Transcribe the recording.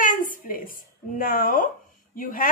Tens place. Now you have